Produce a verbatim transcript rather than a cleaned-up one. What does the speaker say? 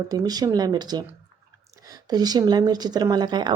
होते मी शिमला मिरची. तशी शिमला मिरची तर मला काय.